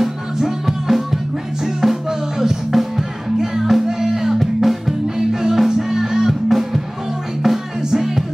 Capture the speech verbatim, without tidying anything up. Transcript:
My drummer on the great bus. I got there in the nick of time before he got his hands.